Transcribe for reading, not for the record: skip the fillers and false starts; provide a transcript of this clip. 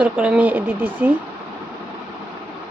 করে মেহেদি দিছি।